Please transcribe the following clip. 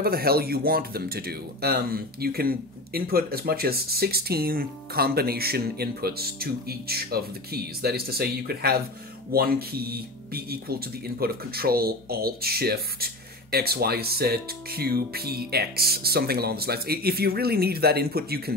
The hell you want them to do. You can input as much as 16 combination inputs to each of the keys. That is to say, you could have one key be equal to the input of Control, Alt, Shift, X, Y, Z, Q, P, X, something along those lines. If you really need that input, you can